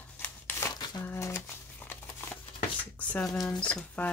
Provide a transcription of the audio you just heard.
5, 6, 7, so 5.